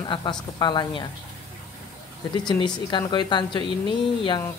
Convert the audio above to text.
Atas kepalanya. Jadi jenis ikan koi Tancho ini yang